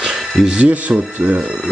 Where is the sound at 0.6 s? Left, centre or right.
Right.